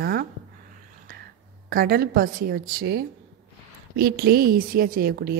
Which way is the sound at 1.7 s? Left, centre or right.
Right.